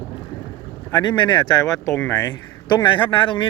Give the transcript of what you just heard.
อันนี้ไม่แน่ใจว่าตรงไหน ตรงไหนครับนะตรงนี้